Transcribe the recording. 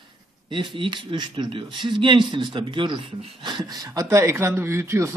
Fx 3'tür diyor. Siz gençsiniz tabi, görürsünüz. Hatta ekranda büyütüyorsa.